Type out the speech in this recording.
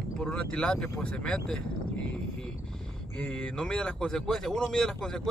Por una tilapia pues se mete y no mide las consecuencias. Uno mide las consecuencias.